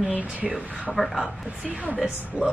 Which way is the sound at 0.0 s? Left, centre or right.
Right.